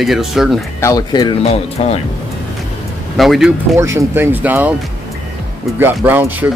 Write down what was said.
They get a certain allocated amount of time. Now we do portion things down. We've got brown sugar.